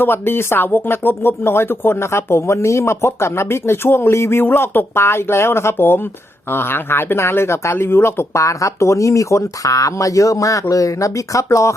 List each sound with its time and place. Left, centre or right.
0.0 s speech: left